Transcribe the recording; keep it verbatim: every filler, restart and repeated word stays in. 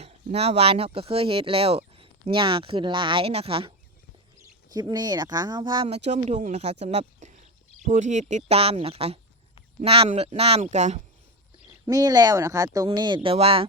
หน้าหวานเขาก็เคยเฮ็ดแล้วหญ้าขึ้นหลายนะคะ คลิปนี้นะคะเฮาพามาชมทุ่งนะคะสำหรับ ผู้ที่ติดตามนะคะ น้ำน้ำก็ มีแล้วนะคะ ตรงนี้แต่ว่า